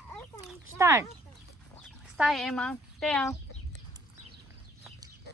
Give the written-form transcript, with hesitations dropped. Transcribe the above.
Stai. Stai, Emma. Tea.